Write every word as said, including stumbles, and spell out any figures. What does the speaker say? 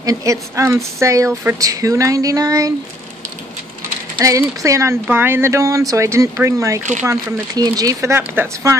And it's on sale for two ninety-nine. And I didn't plan on buying the Dawn, so I didn't bring my coupon from the P and G for that, but that's fine.